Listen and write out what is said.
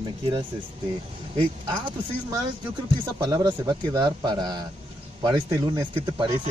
Me quieras, pues es más, yo creo que esa palabra se va a quedar para este lunes, ¿qué te parece?